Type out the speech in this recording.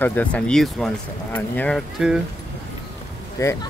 There's some used ones on here too. Okay.